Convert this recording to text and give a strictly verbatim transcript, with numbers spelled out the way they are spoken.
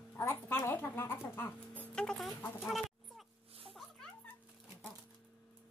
Oh, that's the family coconut. That's so tough. Uncle Ted. Uncle Ted.